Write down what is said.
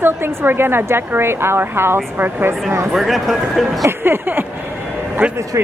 Still thinks we're going to decorate our house for Christmas. We're going to put up the Christmas tree. Christmas tree.